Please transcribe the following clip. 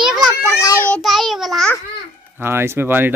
ये वाला पका ये था, ये वाला। हाँ, इसमें पानी।